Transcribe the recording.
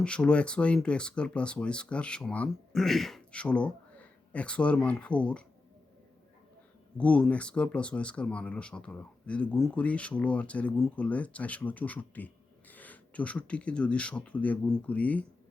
16 x y into x square plus y square সমান 16, x ওয়াইয়ের মান 4 গুণ x square plus y square মান হলো 17। যদি গুণ করি, 16 আর 4-এ গুণ করলে 4 16 64। 64কে যদি 17 দিয়ে গুণ করি।